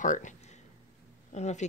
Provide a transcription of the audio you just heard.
Part. I don't know if you